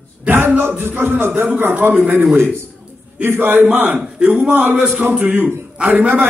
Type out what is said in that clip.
That discussion of devil can come in many ways. If you are a man, a woman always come to you. I remember.